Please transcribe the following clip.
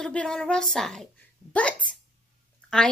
Little bit on the rough side, but I